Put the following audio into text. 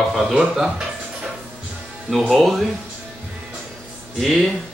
Abafador, tá? No hose. E